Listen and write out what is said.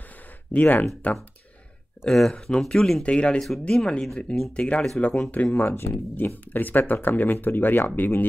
Diventa non più l'integrale su d, ma l'integrale sulla controimmagine di d rispetto al cambiamento di variabili, quindi.